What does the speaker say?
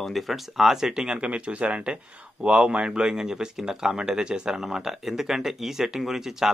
ఉంది ఫ్రెండ్స్. ఆ సెట్టింగ్ కనుక మీరు చూసారంటే wow, mind blowing అని చెప్పేసి కింద కామెంట్ అయితే చేశారన్నమాట. ఎందుకంటే ఈ సెట్టింగ్ గురించి చాలా